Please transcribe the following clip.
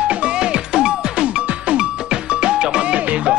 Jump on the bigger.